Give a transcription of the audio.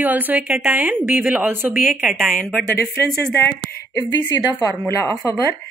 Also a cation, B will also be a cation, but the difference is that if we see the formula of our